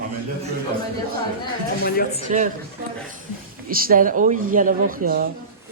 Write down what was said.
Ameliyat böyle. Ameliyat. Çık. İşler oy yele bak ya.